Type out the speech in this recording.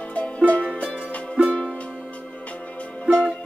(no speech)